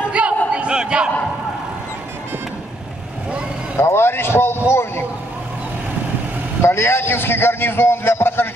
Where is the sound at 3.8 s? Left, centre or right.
Left.